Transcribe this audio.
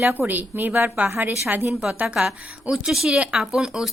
করে মেবার পাহাড়ে স্বাধীন পতাকা উচ্চশিরে আপন।